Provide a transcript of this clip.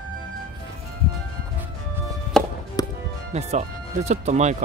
ナイス。で、ちょっと前か。